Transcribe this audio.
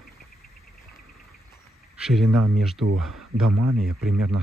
Ширина между домами примерно